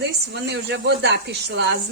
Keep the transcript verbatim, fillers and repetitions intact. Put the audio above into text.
Вони вже вода пішла з